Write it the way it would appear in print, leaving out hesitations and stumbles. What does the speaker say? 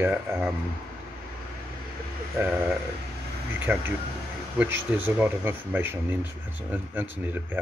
You can't do, which there's a lot of information on the internet about.